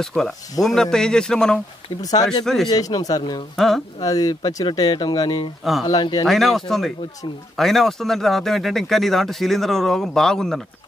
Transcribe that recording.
చేసుకోవాలా. భూమి మొత్తం ఏం చేసినా మనం ఇప్పుడు సార్ చెప్పింది చేసినాం సార్ మేము. అది పచ్చి రొట్టె వేయటం కానీ అలాంటి అయినా వస్తుంది. వచ్చింది. అయినా వస్తుందంటే దాని అర్థం ఏంటంటే ఇంకా నీ దాంట్లో శిలీంద్ర రోగం బాగుందన్నట్టు.